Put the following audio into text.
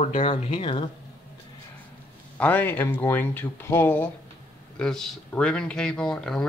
Down here, I am going to pull this ribbon cable and I'm